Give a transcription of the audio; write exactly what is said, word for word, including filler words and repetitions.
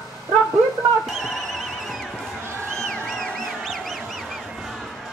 र बीचमा।